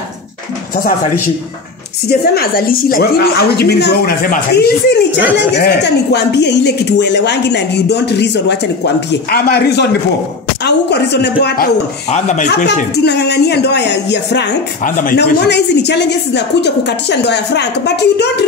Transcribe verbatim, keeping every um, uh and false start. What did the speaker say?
Sasa asalishi. Sijasema azalishi, lakini Wewe, ah, which means wewe unasema azalishi. Hizi ni challenges, Eh. wacha nikwambie ile kitu uelewangi na you don't reason, wacha nikwambie. I'm a reasonable. Hauko reasonable hata Ah, answer my Hapa question. tunang'ang'ania ndoa ya, ya Frank. Answer my question. Na unaona hizi ni challenges zinakuja kukatisha ndoa ya Frank, but you don't.